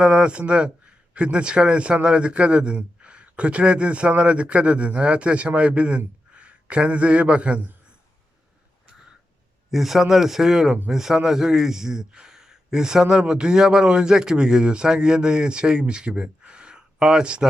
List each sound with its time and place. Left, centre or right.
0.0 s a man's voice: right
9.6 s a man's voice: centre